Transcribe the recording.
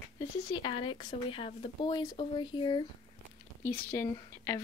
This is the attic, so we have the boys over here, Easton,